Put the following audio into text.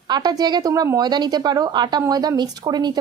আটার জায়গায় তোমরা ময়দা নিতে পারো, আটা ময়দা মিক্সড করে নিতে।